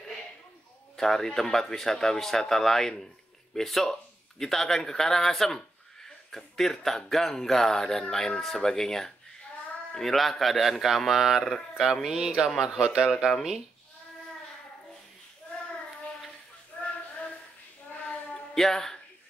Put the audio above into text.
Cari tempat wisata-wisata lain. Besok kita akan ke Karangasem, ke Tirta Gangga dan lain sebagainya. Inilah keadaan kamar kami, kamar hotel kami. Ya.